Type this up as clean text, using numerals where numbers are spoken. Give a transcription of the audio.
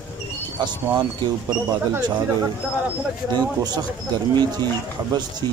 कि आसमान के ऊपर बादल छा गए। दिन को सख्त गर्मी थी, हबस थी।